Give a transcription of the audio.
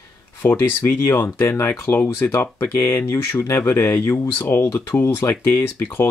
for this video, and then I close it up again. You should never use all the tools like this, because